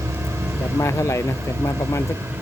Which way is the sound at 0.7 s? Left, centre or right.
Left.